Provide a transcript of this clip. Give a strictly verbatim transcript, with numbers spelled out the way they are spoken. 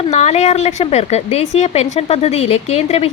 നാല് ആറ് ലക്ഷം പേർക്ക് ദേശീയ പെൻഷൻ പദ്ധതിയിലെ കേന്ദ്രവിഹിതം.